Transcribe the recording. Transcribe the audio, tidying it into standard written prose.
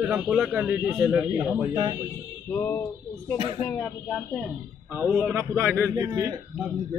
रामकोला का लेडीज है, लड़की है, तो उसके विषय में आप जानते हैं? हाँ, वो अपना पूरा एड्रेस दी थी।